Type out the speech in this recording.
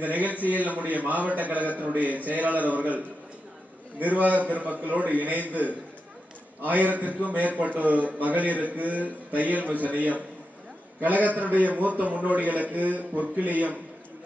இந்த நிகழ்ச்சியில் நம்முடைய மாவட்ட கழகத்தினுடைய செயலாளர் அவர்கள் நிர்வாக பெருமக்களோடு இணைந்து 1000த்திற்கும் மேற்பட்ட மகளிருக்கு தையல் மிஷனையும், கழகத்தினுடைய மூத்த முன்னோடிகளுக்கு பொற்கிளியும்,